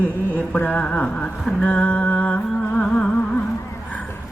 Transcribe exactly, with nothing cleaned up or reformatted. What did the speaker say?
ปรารถนา